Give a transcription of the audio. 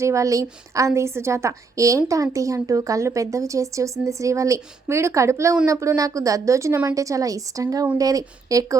శ్రీవల్లి అంది సుజాత. ఏంటాంటీ అంటూ కళ్ళు పెద్దవి చేసి చూసింది శ్రీవల్లి. వీడు కడుపులో ఉన్నప్పుడు నాకు దద్దోజనం అంటే చాలా ఇష్టంగా ఉండేది. ఎక్కువ.